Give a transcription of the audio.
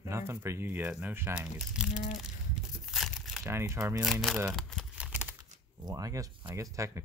Nothing for you yet. No shinies. Nope. Shiny Charmeleon is a... Well, I guess technically.